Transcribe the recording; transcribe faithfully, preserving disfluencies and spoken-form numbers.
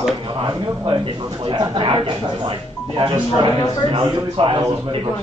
I'm gonna play Paper plates and napkins and like just now there's a pile of paper.